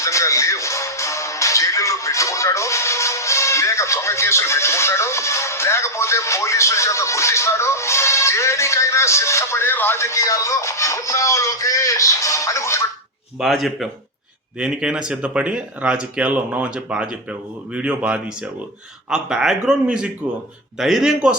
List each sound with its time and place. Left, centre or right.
0.0 s speech: left
13.4 s a man's voice: centre
14.6 s speech: centre